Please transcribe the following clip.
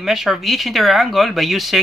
Measure of each interior angle by using